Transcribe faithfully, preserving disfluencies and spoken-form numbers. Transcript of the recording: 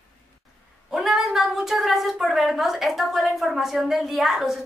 Una vez más, muchas gracias por vernos. Esta fue la información del día. Los